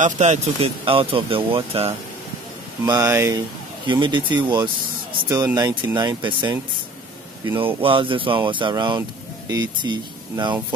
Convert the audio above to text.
After I took it out of the water, my humidity was still 99%, you know, while this one was around 80. Now.